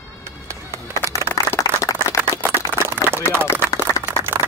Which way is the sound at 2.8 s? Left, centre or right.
Right.